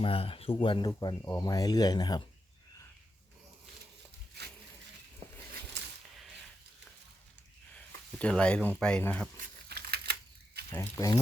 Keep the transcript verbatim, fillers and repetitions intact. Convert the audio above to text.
มาทุกวันทุกวันออกมาเรื่อยๆนะครับ จะไหลลงไปนะครับ ไป